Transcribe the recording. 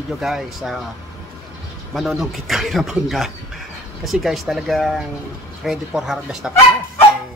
Video guys, manunungkit kami ng mangga. Kasi guys, talagang ready for harvest na pala. Eh,